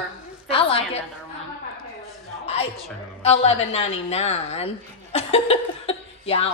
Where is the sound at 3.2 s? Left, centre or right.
Left.